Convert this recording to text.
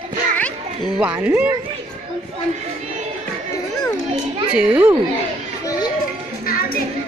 1, 2.